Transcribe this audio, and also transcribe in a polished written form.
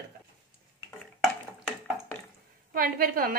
അപ്പോൾ അണ്ടിപ്പരിപ്പ് നന്നായി.